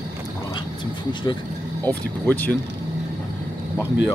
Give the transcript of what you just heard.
Zum Frühstück auf die Brötchen machen wir.